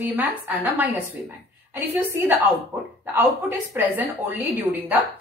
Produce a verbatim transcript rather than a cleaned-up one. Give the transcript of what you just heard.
Vmax and a minus Vmax. And if you see the output, the output is present only during the